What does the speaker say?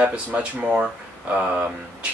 App is much more